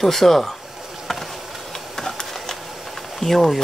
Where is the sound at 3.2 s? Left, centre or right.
Centre.